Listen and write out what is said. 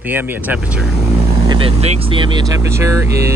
The ambient temperature. If it thinks the ambient temperature